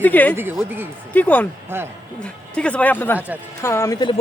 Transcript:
দিকে? ওইদিকে, ওইদিকে গেছে। কি কোন? হ্যাঁ। ঠিক আছে ভাই, আপনার আচ্ছা। হ্যাঁ, আমি তাহলে।